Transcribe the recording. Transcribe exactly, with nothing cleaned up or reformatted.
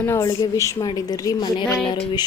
ಅವಳಿಗೆ ವಿಶ್ ಮಾಡಿದ್ರಿ, ಮನೆಯವರೆಲ್ಲರೂ ವಿಶ್.